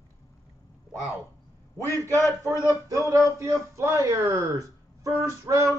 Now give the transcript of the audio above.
Wow. We've got for the Philadelphia Flyers, first round